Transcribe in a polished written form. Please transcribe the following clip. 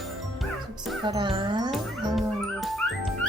쑥스카랑. 아유.